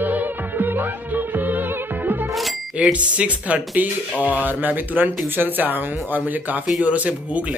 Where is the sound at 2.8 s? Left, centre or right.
Centre.